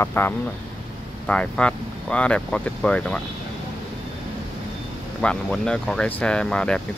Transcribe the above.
8 Tài Phát quá đẹp, quá tuyệt vời phải không ạ? Các bạn muốn có cái xe mà đẹp như